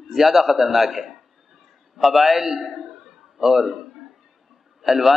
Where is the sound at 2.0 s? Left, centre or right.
Centre.